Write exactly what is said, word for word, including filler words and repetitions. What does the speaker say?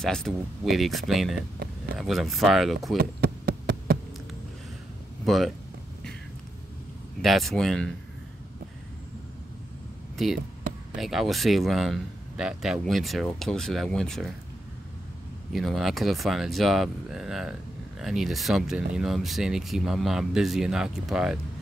That's the way they explain it. I wasn't fired or quit. But that's when the, like I would say around that, that winter or close to that winter, you know, when I couldn't find a job and I, I needed something, you know what I'm saying, to keep my mind busy and occupied.